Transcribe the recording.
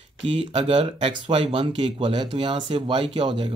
कि अगर xy 1 के इक्वल है तो यहाँ से y क्या हो जाएगा?